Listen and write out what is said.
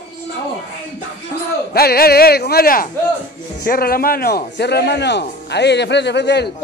Dale, dale, dale, con ganas. Cierra la mano, cierra la mano. Ahí, de frente, de frente de él.